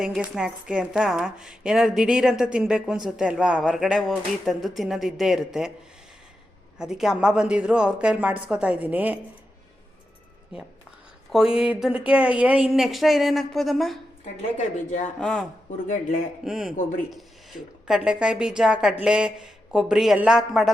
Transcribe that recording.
ಹೆಂಗೆ ಸ್ನ್ಯಾಕ್ಸ್ಗೆ ಅಂತ ಏನಾದ್ರು ದಿಢೀರಂತ ತಿನ್ನಬೇಕು ಅನಿಸುತ್ತೆ ಅಲ್ವಾ? ಹೊರಗಡೆ ಹೋಗಿ ತಂದು ತಿನ್ನೋದು ಇದ್ದೇ ಇರುತ್ತೆ. ಅದಕ್ಕೆ ಅಮ್ಮ ಬಂದಿದ್ದರು, ಅವ್ರ ಕೈಯಲ್ಲಿ ಮಾಡಿಸ್ಕೊತಾ ಇದ್ದೀನಿ. ಇದಕ್ಕೆ ಇನ್ನು ಎಕ್ಸ್ಟ್ರಾ ಏನೇನು ಹಾಕ್ಬೋದಮ್ಮ? ಕಡಲೆಕಾಯಿ ಬೀಜ, ಹುರ್ಗಡ್ಲೆ, ಕೊಬ್ಬರಿ. ಕಡಲೆಕಾಯಿ ಬೀಜ, ಕಡಲೆ, ಕೊಬ್ಬರಿ ಎಲ್ಲ ಹಾಕಿ.